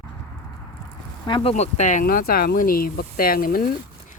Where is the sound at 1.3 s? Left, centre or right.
Left.